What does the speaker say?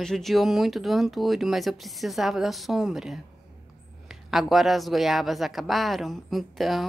Judiou muito do antúrio, mas eu precisava da sombra. Agora as goiabas acabaram, então